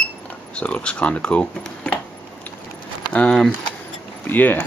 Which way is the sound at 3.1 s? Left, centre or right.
Centre.